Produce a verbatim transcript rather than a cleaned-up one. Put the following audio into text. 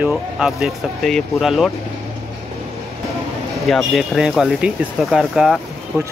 जो आप देख सकते हैं ये पूरा लोट, ये आप देख रहे हैं क्वालिटी इस प्रकार का कुछ।